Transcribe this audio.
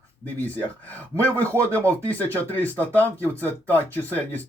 Дивізіях. Ми виходимо в 1300 танків, це та чисельність.